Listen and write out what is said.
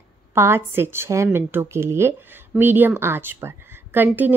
5 से 6 मिनटों के लिए मीडियम आंच पर। कंटिन्यूअस।